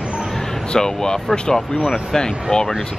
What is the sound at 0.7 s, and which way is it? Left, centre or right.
Speech, left.